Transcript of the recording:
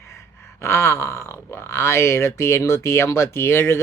1887.